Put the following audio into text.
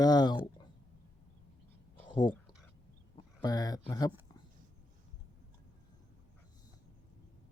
9 6 8 นะครับ